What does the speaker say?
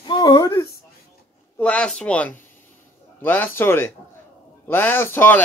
More hoodies. Last one. Last hoodie. Last hoodie.